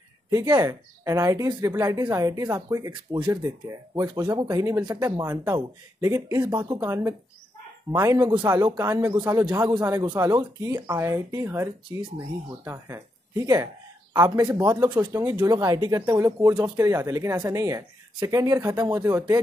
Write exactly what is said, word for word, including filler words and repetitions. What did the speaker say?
ठीक है। N I Ts, triple I Ts, I I Ts आपको एक एक्सपोजर देते हैं, वो एक्सपोजर आपको कहीं नहीं मिल सकता, मानता हूँ, लेकिन इस बात को कान में, माइंड में घुसा लो, कान में घुसा लो, जहाँ घुसाना घुसा लो कि आई I T हर चीज़ नहीं होता है, ठीक है। आप में से बहुत लोग सोचते होंगे जो लोग आई I T करते हैं वो लोग कोर जॉब्स के लिए जाते हैं, लेकिन ऐसा नहीं है। सेकेंड ईयर खत्म होते होते।